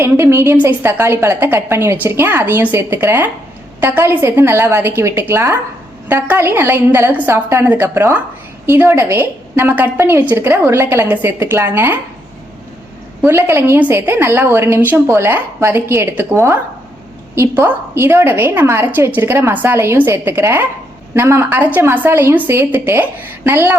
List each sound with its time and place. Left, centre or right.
0.0 s a woman's voice: right
0.5 s a woman's voice: right
13.2 s a woman's voice: right
14.8 s speech: right
15.0 s a woman's voice: right